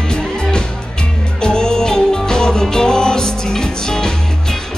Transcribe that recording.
Oh, for the boss DJ.